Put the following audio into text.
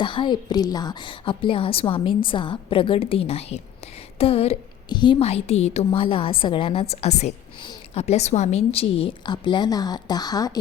10 एप्रिलला आपल्या स्वामींचा प्रगट दिन आहे. तर ही माहिती तुम्हाला सगळ्यांनाच असेल. आपल्या स्वामींची आपल्याला 10.